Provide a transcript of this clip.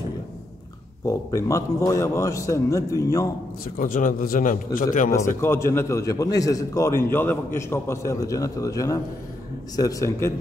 Po, prej ma të mëdhajave është se në dynja se ka xhenet dhe xhenem, që të jam se ka xhenet dhe xhenem. Po nëse se ka ringjallje, faktikisht ka pastaj edhe xhenet dhe xhenem, sepse në këtë.